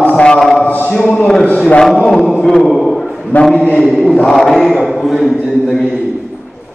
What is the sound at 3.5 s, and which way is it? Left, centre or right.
Speech, left.